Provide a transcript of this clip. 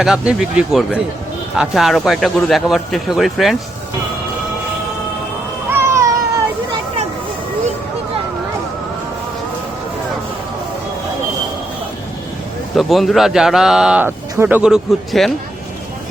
টাকা আপনি বিক্রি করবেন। আচ্ছা, আরো কয়েকটা গরু দেখাবার চেষ্টা করি ফ্রেন্ডস। তো বন্ধুরা, যারা ছোট গরু খুঁজছেন,